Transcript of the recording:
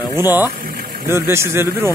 Унаа 0551.